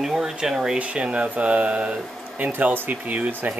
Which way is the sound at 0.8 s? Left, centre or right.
Right.